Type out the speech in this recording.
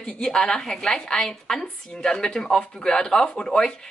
Die IA nachher gleich anziehen, dann mit dem Aufbügler drauf und euch